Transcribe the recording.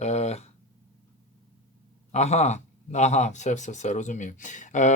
Ага, все, розумію.